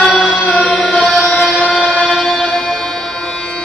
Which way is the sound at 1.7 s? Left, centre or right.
Centre.